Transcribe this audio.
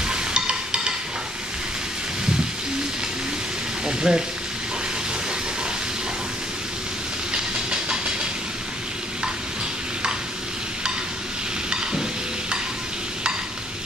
Complete.